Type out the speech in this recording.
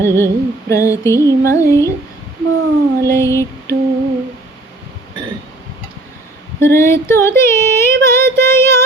പ്രതിമയിൽ മാലയിട്ടു. ഋതുദേവതയാ.